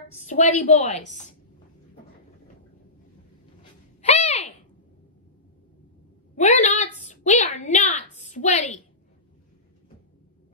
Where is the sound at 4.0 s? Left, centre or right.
Centre.